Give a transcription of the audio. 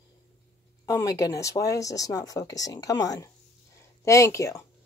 Oh my goodness, why is this not focusing? Come on. Thank you.